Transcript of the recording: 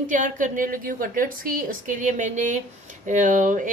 तैयार करने लगी हूँ कटलेट्स की। उसके लिए मैंने